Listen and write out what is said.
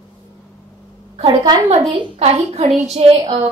खडकांमधील काही खनिजे.